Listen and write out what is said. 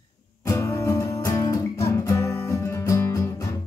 Pontapé.